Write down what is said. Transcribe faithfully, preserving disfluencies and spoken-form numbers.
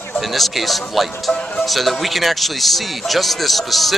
In this case, light, so that we can actually see just this specific.